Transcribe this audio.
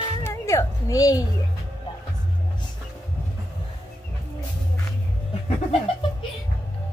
Ay, Dios mío.